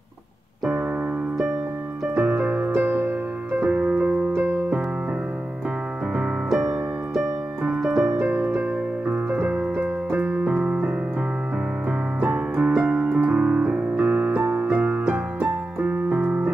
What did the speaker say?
(no speech)